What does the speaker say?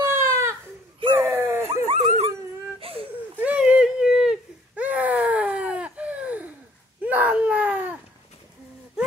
Mama.